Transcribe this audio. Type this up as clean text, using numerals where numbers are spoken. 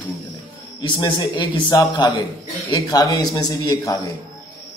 इसमें से एक हिस्सा आप खा गए, एक खा गए, इसमें से भी एक खा गए।